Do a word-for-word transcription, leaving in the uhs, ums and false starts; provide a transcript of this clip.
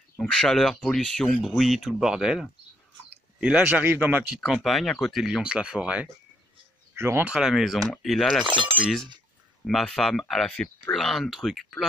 Donc chaleur, pollution, bruit, tout le bordel. Et là, j'arrive dans ma petite campagne à côté de Lyons-la-Forêt. Je rentre à la maison et là, la surprise, ma femme, elle a fait plein de trucs, plein.